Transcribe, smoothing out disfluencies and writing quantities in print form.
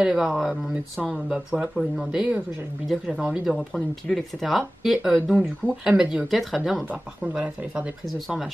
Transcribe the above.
Aller voir mon médecin, bah, voilà, pour lui demander, lui dire que j'avais envie de reprendre une pilule, etc. Et donc du coup, elle m'a dit ok, très bien, bon, par contre voilà, il fallait faire des prises de sang, machin.